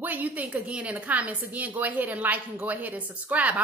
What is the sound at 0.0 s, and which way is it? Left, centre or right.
A woman's voice, right.